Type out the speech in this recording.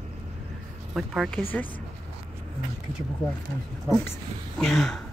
What park is this? Kouchibouguac National Park. Oops.